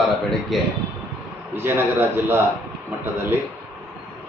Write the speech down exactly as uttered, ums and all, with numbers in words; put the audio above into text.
ಬೆಳಗ್ಗೆ ವಿಜಯನಗರ ಜಿಲ್ಲಾ ಮಟ್ಟದಲ್ಲಿ.